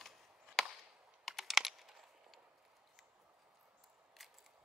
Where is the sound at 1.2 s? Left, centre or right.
Centre.